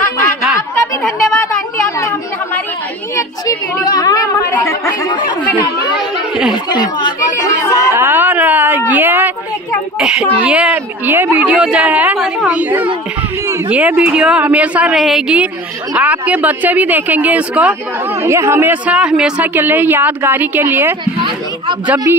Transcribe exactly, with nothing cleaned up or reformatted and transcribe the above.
हाँ। आपका भी धन्यवाद आंटी, आपने हम हमारी इतनी अच्छी वीडियो आपने हमारे यूट्यूब पे डाली। और ये ये ये वीडियो जो है, ये वीडियो हमेशा रहेगी, आपके बच्चे भी देखेंगे इसको। ये हमेशा हमेशा के लिए यादगारी के लिए जब भी।